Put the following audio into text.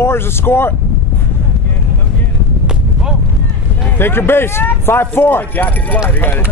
4 is the score. Take your base. 5-4.